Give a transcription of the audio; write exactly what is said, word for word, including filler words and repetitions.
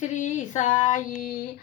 Shri Sai.